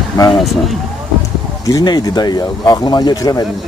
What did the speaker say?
Manasına. Biri neydi dayı ya? Aklıma getiremedim.